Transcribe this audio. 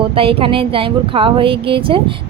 তাই এখানে জামাইবাবুর খাওয়া হয়ে গিয়েছে।